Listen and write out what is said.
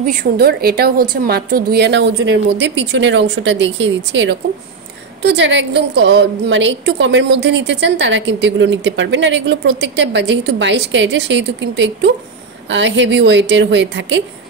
খুবই সুন্দর। এটাও হচ্ছে মাত্র 2 আনা ওজনের মধ্যে। পিছনের অংশটা দেখিয়ে দিচ্ছি এরকম। তো যারা একদম মানে একটু কমের মধ্যে নিতে চান তারা কিন্তু এগুলো নিতে পারবেন। আর এগুলো প্রত্যেকটা যেহেতু 22 ক্যারেটের সেহেতু কিন্তু একটু হেভি ওয়েটের হয়ে থাকে।